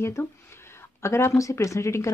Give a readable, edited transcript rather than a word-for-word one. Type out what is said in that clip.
है। तो अगर आप मुझसे पर्सनल रीडिंग।